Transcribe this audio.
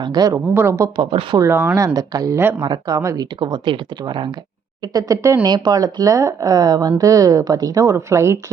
ரொம்ப ரொம்ப பவர்ஃபுல்லான அந்த கல்லை மறக்காமல் வீட்டுக்கு மொத்தம் எடுத்துகிட்டு வராங்க. கிட்டத்தட்ட நேபாளத்தில் வந்து பார்த்திங்கன்னா ஒரு ஃப்ளைட்டில்.